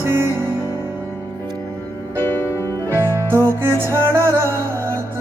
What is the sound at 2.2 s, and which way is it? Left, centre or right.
Music, left.